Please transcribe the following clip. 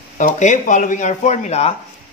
Okay, following our formula,